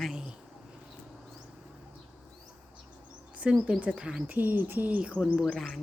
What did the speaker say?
ซึ่งเป็นสถานที่ที่คนโบราณ